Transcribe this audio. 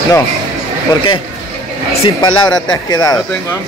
No, ¿por qué? Sin palabras te has quedado. No tengo hambre.